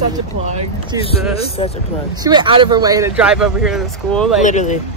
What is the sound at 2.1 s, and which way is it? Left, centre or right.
Speech, centre.